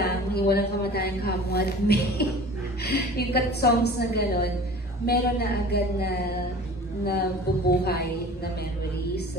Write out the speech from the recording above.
Yung Walang Kamatayan, Come What May, yung cut songs na gano'n, meron na agad na bubuhay na memories.